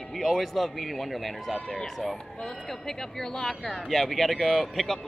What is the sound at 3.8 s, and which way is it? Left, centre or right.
Speech, centre.